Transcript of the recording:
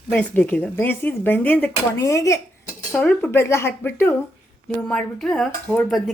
ಬೇಯಿಸ್ಬೇಕೀಗ. ಬೇಯಿಸಿ ಬೆಂದಿಂದ ಕೊನೆಗೆ ಸ್ವಲ್ಪ ಬೆಲ್ಲ ಹಾಕಿಬಿಟ್ಟು ನೀವು ಮಾಡಿಬಿಟ್ರೆ ಹೋಳು ಬದ್ನಿಕಾಯಿ.